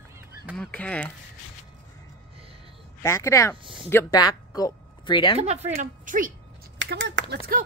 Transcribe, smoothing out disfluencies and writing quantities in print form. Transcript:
Okay. Back it out. Get back. Go. Freedom. Come on, Freedom. Treat. Come on. Let's go.